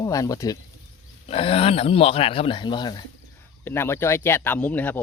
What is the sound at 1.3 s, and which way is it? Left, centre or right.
Speech, left.